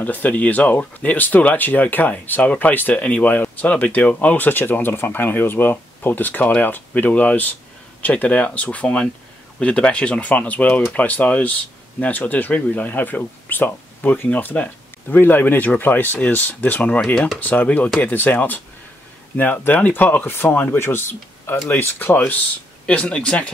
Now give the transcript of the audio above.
Under 30 years old, it was still actually okay. So I replaced it anyway, so not a big deal. I also checked the ones on the front panel here as well. Pulled this card out, read all those, checked it out, it's all fine. We did the bashes on the front as well, we replaced those. Now it's got to do this read relay, hopefully it'll start working after that. The relay we need to replace is this one right here, so we've got to get this out. Now the only part I could find which was at least close isn't exactly